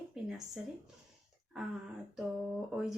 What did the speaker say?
Nursery. তো ওই।